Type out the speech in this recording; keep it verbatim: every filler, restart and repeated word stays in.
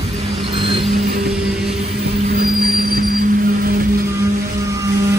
(no speech)